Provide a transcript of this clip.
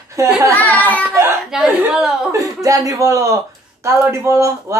Jangan di follow. Jangan di follow. Kalau di follow,